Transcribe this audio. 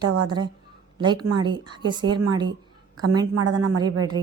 ಇಷ್ಟವಾದರೆ ಲೈಕ್ ಮಾಡಿ, ಹಾಗೆ ಶೇರ್ ಮಾಡಿ, ಕಮೆಂಟ್ ಮಾಡೋದನ್ನು ಮರಿಬೇಡ್ರಿ.